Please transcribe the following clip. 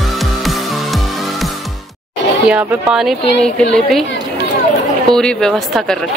यहाँ पे पानी पीने के लिए भी पूरी व्यवस्था कर रखी।